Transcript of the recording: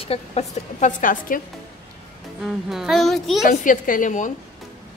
Как подсказки. Угу. Конфетка и лимон.